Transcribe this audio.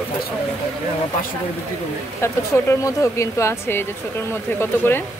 500 টাকা থাকবে, আমরা 500 করে বিক্রি করবো। তারপর ছোটোর মধ্যেও কিন্তু আছে, এই যে ছোটোর মধ্যে কত করে?